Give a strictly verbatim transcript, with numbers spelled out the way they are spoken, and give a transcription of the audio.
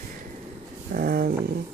Um,